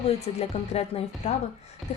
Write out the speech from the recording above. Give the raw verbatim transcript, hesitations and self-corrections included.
Для конкретної вправи.